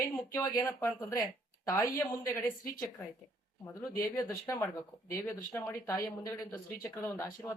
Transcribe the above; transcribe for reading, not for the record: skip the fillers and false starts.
ಮುಖ್ಯವಾಗಿ ಏನಪ್ಪಾ ಅಂತಂದ್ರೆ, ತಾಯಿಯ ಮುಂದೆಗಡೆ ಶ್ರೀಚಕ್ರ ಐತೆ. ಮೊದಲು ದೇವಿಯ ದರ್ಶನ ಮಾಡಬೇಕು. ದೇವಿಯ ದರ್ಶನ ಮಾಡಿ ತಾಯಿಯ ಮುಂದೆಗಡೆ ಶ್ರೀಚಕ್ರದ ಒಂದು ಆಶೀರ್ವಾದ.